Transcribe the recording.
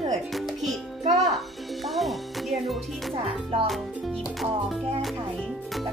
เกิดผิดก็ต้องเรียนรู้ที่จะลองหยิบออกแก้ไขแล้ว